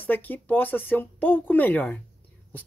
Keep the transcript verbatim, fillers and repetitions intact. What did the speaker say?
Essa daqui possa ser um pouco melhor. Os